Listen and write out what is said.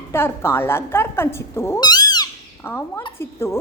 இருக்கான், அழகா இருக்கான் சித்து. ஆமாம் சித்து.